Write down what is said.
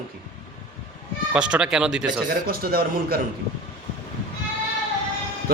কি? কষ্টটা কেন দিতেছস? বাচ্চাকে কষ্ট দেওয়ার মূল কারণ কি?